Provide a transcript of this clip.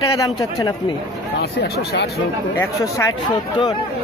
টাকা দাম চাচ্ছেন আপনি? 160 70। 160 70।